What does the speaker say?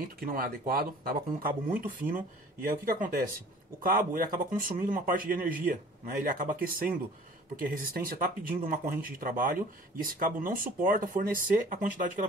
Que não é adequado, estava com um cabo muito fino, e aí o que que acontece? O cabo ele acaba consumindo uma parte de energia, né? Ele acaba aquecendo, porque a resistência está pedindo uma corrente de trabalho e esse cabo não suporta fornecer a quantidade que ela